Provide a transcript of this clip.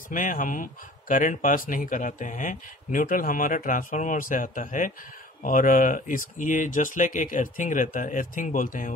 इसमें हम current pass नहीं कराते हैं। न्यूट्रल हमारा ट्रांसफार्मर से आता है और ये जस्ट लाइक एक अर्थिंग रहता है, अर्थिंग बोलते हैं।